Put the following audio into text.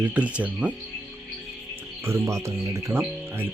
വീട്ടിൽ ചെന്ന് വെറും പാത്രങ്ങൾ എടുക്കണം. അതിൽ.